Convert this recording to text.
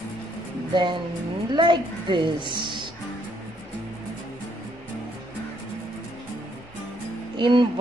Then like this. In